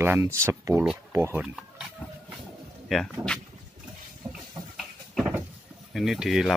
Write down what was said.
10 pohon ya. Ini di